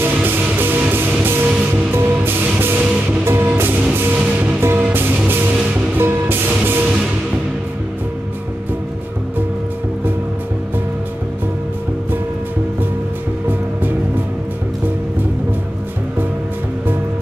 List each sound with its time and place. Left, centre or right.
0.0 s music: right
4.6 s music: right